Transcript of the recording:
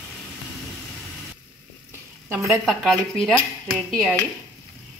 നമ്മുടെ തക്കാളിപ്പീര റെഡിയായി.